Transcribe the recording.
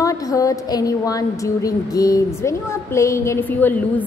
Not hurt anyone during games. When you are playing and if you are losing.